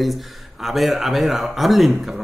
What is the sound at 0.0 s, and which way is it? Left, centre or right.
Speech, centre.